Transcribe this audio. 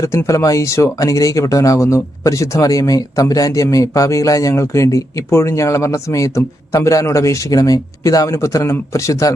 ഉദരത്തിൻ ഫലമായി ഈശോ അനുഗ്രഹിക്കപ്പെട്ടവനാകുന്നു. പരിശുദ്ധ മറിയമേ, തമ്പുരാന്റെ അമ്മേ, പാപികളായ ഞങ്ങൾക്ക് വേണ്ടി ഇപ്പോഴും ഞങ്ങളുടെ മരണസമയത്തും തമ്പുരാനോട് അപേക്ഷിക്കണമേ. പിതാവിനും പുത്രനും പരിശുദ്ധാത്മാ.